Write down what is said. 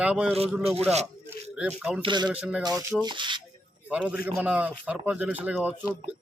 రాబోయే రోజుల్లో కూడా రేపు కౌన్సిల్ ఎలక్షన్లే కావచ్చు, సార్వత్రిక మన సర్పంచ్ ఎలక్షన్లే కావచ్చు,